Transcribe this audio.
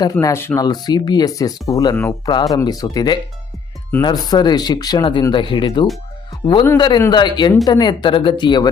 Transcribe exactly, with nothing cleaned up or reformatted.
International CBSE ಸ್ಕೂಲನ್ನು ಪ್ರಾರಂಭಿಸುತ್ತಿದೆ. Nursery ಶಿಕ್ಷಣದಿಂದ ಹಿಡಿದು ಒಂದರಿಂದ ಎಂಟನೇ ತರಗತಿಯವರೆಗೆ.